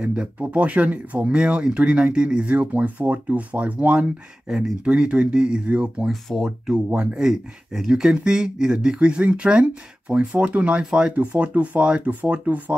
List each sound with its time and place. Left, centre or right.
0.0 s speech: centre
4.5 s speech: centre
6.0 s speech: centre
6.7 s speech: centre